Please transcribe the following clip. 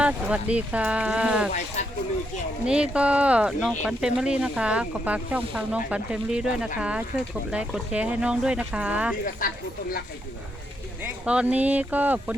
สวัสดีค่ะ นี่ก็น้องขวัญแฟมิลี่นะคะขอฝากช่องฟังน้องขวัญแฟมิลี่ด้วยนะคะ ช่วยกดไลค์กดแชร์ให้น้องด้วยนะคะ ตอนนี้ก็ฝน